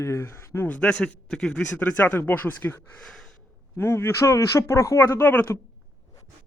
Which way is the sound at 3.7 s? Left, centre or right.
Left.